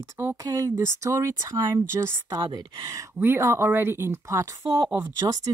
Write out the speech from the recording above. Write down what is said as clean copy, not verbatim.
Okay, the story time just started. We are already in part 4 of Justin.